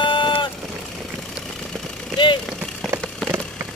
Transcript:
Di.